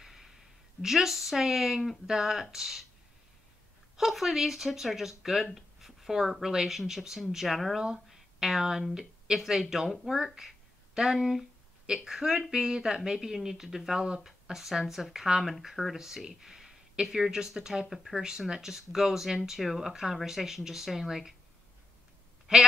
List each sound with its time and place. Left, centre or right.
0.0 s a sound: centre
0.8 s speech: centre
3.9 s speech: centre
18.2 s speech: centre